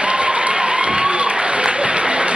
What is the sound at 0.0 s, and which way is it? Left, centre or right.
Applause, right.